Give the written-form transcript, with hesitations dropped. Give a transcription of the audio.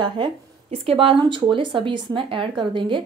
है। इसके बाद हम छोले सभी इसमें ऐड कर देंगे।